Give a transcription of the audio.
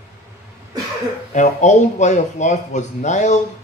Our old way of life was nailed